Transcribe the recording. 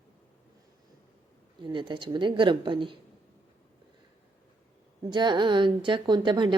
आणि त्याच्यामध्ये गरम पाणी. ज्या ज्या कोणत्या भांड्या.